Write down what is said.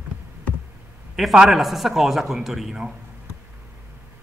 E fare la stessa cosa con Torino.